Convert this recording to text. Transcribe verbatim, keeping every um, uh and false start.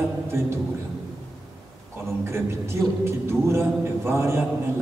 Vetture, con un crepitio che dura e varia nella.